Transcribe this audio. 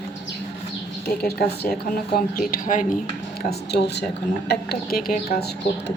কেকের কাজটি এখনও কমপ্লিট হয়নি, কাজ চলছে এখনও। একটা কেকের কাজ করতে।